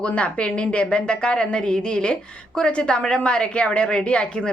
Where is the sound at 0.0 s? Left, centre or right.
Left.